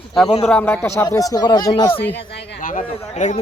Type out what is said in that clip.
হ্যাঁ বন্ধুরা, আমরা একটা সাপ রেস্কিউ করার জন্য আসছি। এটা কিন্তু।